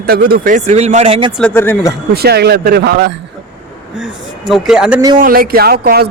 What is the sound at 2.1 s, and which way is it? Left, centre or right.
Speech, right.